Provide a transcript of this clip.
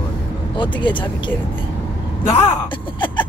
어떻게 잠이 깨는데? 나!